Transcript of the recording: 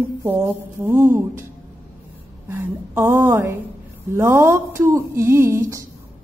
For food. And I love to eat.